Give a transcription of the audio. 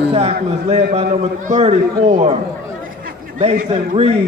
Tacklers led by number 34, Mason Reed.